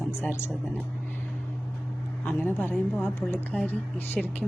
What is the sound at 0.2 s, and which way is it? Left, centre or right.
Speech, left.